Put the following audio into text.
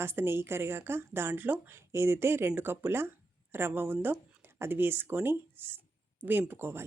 కాస్త నెయ్యి కరిగాక దాంట్లో ఏదైతే 2 కప్పుల రవ్వ ఉందో అది వేసుకొని వేంపుకోవాలి.